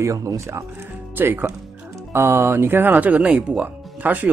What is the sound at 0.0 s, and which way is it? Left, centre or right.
Speech, right.